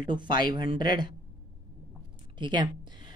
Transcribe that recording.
To 500, ठीक है।